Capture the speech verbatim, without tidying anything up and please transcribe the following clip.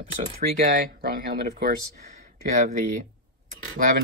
Episode three guy, wrong helmet, of course. Do you have the lavender?